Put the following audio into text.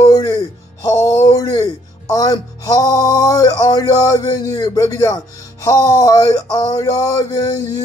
Hold it, hold it. I'm high on loving you. Break it down. High on loving you.